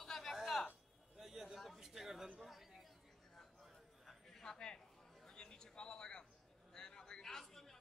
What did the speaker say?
ইয়ে দেন তো, 20 টাকার দেন তো। ওই যে নিচে পালা লাগান। না থাকে।